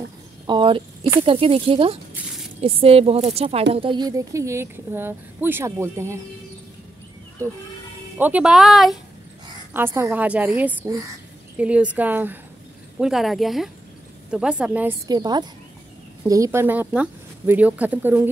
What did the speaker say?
और इसे करके देखिएगा, इससे बहुत अच्छा फ़ायदा होता है। ये देखिए, ये एक पुई शाक बोलते हैं। तो ओके बाय। आस्था बाहर जा रही है स्कूल के लिए, उसका पुल कार आ गया है। तो बस अब मैं इसके बाद यहीं पर मैं अपना वीडियो ख़त्म करूँगी।